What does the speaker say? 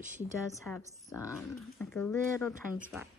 She does have some, like a little tiny spot.